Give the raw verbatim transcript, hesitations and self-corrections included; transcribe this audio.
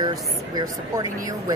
We're supporting you with.